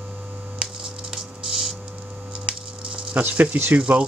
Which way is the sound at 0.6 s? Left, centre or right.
Centre.